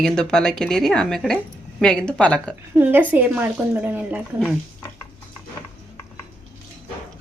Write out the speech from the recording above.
ಮ್ಯಾಗಿಂದು ಪಾಲಕ್ ಎಲೆ ರೀ, ಆಮೇಲೆ ಕಡೆ ಮ್ಯಾಗಿಂದು ಪಾಲಕ್. ಹಿಂಗೆ ಸೇವ್ ಮಾಡ್ಕೊಂಡು ಬಿಡೋಣ ಎಲ್ಲ. ಹ್ಞೂ.